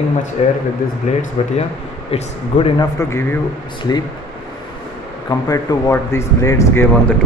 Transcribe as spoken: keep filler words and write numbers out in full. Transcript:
Much air with these blades, but yeah, it's good enough to give you sleep compared to what these blades gave on the